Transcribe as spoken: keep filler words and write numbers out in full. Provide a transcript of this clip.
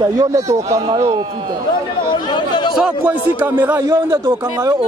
Yo nde tokanga yo ofuta. So okweyisi kamera, yo nde tokanga yo.